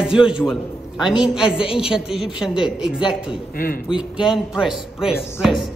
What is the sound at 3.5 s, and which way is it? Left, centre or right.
Speech, left.